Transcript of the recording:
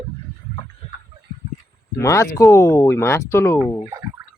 মাছ কই? মাছ তোলো।